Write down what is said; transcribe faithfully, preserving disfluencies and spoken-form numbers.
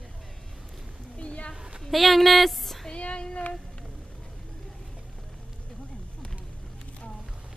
Hej Agnes! Hej Agnes!